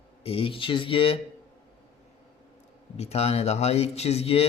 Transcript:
Eğik çizgi. Bir tane daha eğik çizgi.